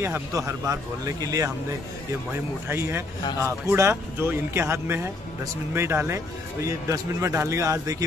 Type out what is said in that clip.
हम तो हर बार बोलने के लिए हमने ये मुहिम उठाई है। कूड़ा जो इनके हाथ में है डस्टबिन में ही डालें, तो ये डस्टबिन में डालने आज देखिए।